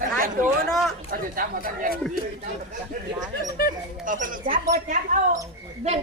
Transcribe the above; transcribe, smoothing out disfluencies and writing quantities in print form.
ขายโจเนาะ จับบ่จับเอาแบ่ง